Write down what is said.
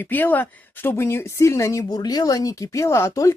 Кипело, чтобы сильно не бурлело, не кипело, а только